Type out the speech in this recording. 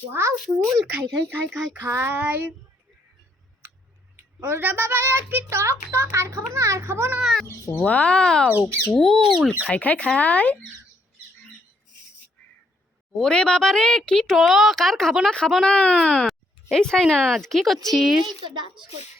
Wow, ফুল খাই খাই খাই খাই খাই। ওরে বাবা রে, কি টক টক, আর খাবো না, আর খাবো না। ওয়াও, কুল, খাই খাই খাই। ওরে বাবা রে, কি টক, আর খাবো না, খাবো না। এই সাইনাজ, কি করছিস? এই তো ডান্স করছি।